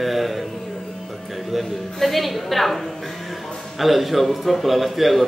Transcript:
Ok, lo tengo io. Lo tieni tu, bravo. Allora, dicevo, purtroppo la partita con